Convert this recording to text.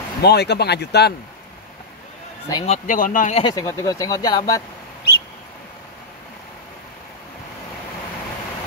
Mau ikam pangajutan. Sengot aja kono, sengot juga, sengot aja labat.